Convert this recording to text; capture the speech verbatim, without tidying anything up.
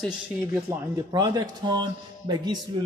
الشيء بيطلع عندي product هون، بقيس له.